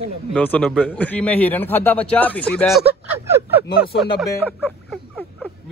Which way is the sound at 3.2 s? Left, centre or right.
Centre.